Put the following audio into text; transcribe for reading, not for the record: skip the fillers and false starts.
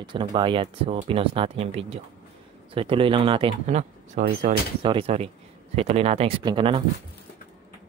So nagbayad. So pinost natin yung video. So ituloy lang natin. Ano? Sorry, sorry, sorry, sorry. So ituloy natin, explain ko na lang.